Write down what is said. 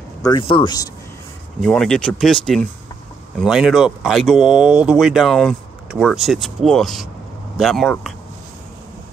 Very first. And you want to get your piston and line it up. I go all the way down to where it sits flush, that mark.